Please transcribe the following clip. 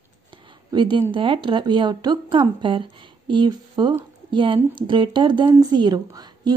Within that we have to compare. If n greater than 0,